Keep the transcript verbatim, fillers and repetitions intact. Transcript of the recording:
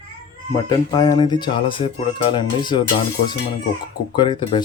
Mutton పాయ అనేది చాలాసేపు ఉడకాలండి. So దానికోసం మనకు ఒక కుక్కర్ అయితే బెస్ట్.